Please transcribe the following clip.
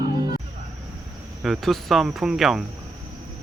투썸 풍경.